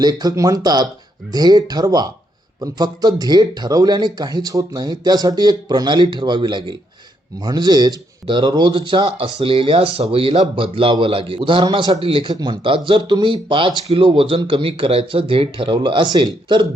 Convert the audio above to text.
लेखक म्हणतात, ध्येय ठरवा, पण फक्त ध्येय ठरवल्याने काहीच होत नाही, त्यासाठी एक प्रणाली ठरवावी लागेल. म्हणजेच दररोजच्या असलेल्या सवयीला बदलावं लागेल. उदाहरणासाठी लेखक म्हणतात, जर तुम्ही 5 किलो वजन कमी करायचं ध्येय ठरवलं असेल तर